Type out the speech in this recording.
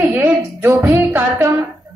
ये जो भी कार्यक्रम।